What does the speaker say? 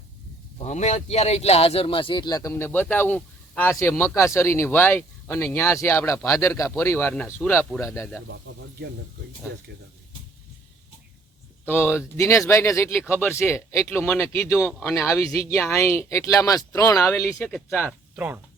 અમે અત્યારે એટલા હાજરમાં છે એટલા તમને બતાવું. આ છે મકાસરીની વાય અને ન્યા છે આપણા ભાદરકા પરિવારના સુરાપુરા દાદા. તો દિનેશભાઈને જેટલી ખબર છે એટલું મને કીધું. અને આવી જગ્યા અહીં એટલામાં જ ત્રણ આવેલી છે કે ચાર? ત્રણ.